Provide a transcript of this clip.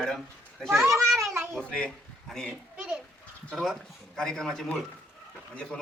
Madam तसेच भोसले आणि सर्व कार्यक्रमाचे मूळ म्हणजे सोनू.